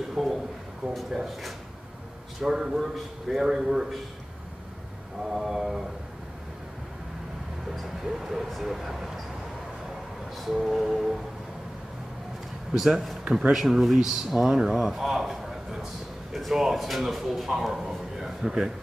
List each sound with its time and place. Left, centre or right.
0.1 s a sound: centre
0.9 s a man's voice: centre
5.2 s speech: centre
7.7 s speech: centre
10.3 s speech: centre
12.7 s a man's voice: centre